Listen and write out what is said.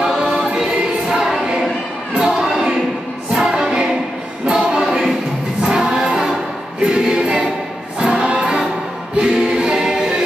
사랑해 너만을 사랑해 너만을 사랑 그대 사랑 그대.